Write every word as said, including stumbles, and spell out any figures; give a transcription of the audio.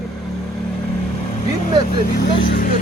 bin metre, bin beş yüz metre.